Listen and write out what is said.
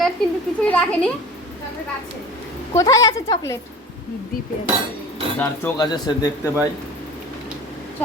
কিন্তু কিছুই রাখেনি। কোথায় আছে চকলেট? দ্বীপে। যার চোখ আছে সে দেখতে পায়।